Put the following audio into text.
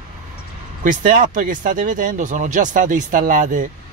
Queste app che state vedendo sono già state installate.